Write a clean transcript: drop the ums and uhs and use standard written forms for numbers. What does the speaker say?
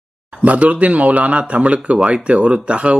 பதுர்தீன் மௌலானா தமிழுக்கு வாய்த்த ஒரு.